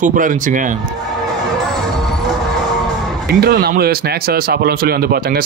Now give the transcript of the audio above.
சூப்பராக இருந்துச்சுங்க. இன்டர்வல் நம்மளும் ஸ்நாக்ஸ் ஏதாவது சாப்பிடலாம்னு சொல்லி வந்து பார்த்தாங்க.